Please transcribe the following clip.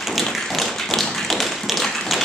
(no speech)